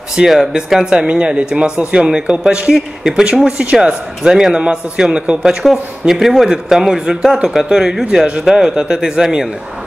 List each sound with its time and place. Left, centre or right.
0.1 s speech: centre